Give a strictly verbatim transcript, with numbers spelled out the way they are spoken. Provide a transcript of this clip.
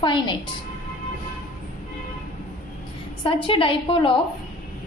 Finite. Such a dipole of